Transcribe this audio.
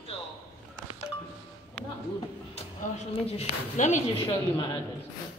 Not Oodle. Oh, let me just show you my address.